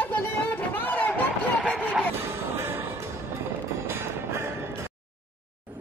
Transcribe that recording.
हमारे।